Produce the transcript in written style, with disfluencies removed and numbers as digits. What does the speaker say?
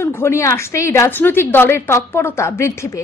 ঘনিয়ে আসতেই রাজনৈতিক দলের তৎপরতা বৃদ্ধি পেয়েছে।